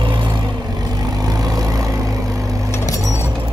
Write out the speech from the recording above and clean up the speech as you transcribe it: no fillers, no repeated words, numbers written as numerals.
(no speech)